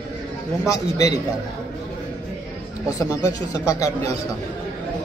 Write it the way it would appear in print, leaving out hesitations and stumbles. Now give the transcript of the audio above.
Luma iberica. O să mă învăț și eu să fac carnea asta.